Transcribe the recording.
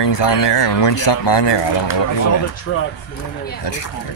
Rings on there and win something on there. I don't know what you win. That's